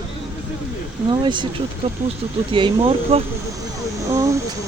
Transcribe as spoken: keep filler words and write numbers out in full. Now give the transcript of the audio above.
Ну, ось січуть капусту, тут є і морква. От.